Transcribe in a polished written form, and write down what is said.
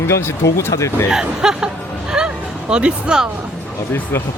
정전시 도구 찾을 때. 어딨어? 어디 있어?